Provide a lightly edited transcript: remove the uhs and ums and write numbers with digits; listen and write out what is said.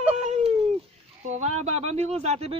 Оваа баба Мило за тебе.